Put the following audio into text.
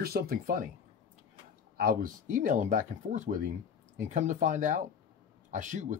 Here's something funny. I was emailing back and forth with him, and come to find out, I shoot with